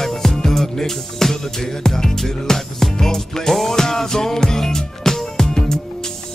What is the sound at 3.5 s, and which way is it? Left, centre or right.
Music, centre.